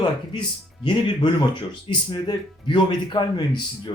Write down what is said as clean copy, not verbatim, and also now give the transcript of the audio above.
Ki biz yeni bir bölüm açıyoruz. İsmine de biyomedikal mühendisliği diyoruz.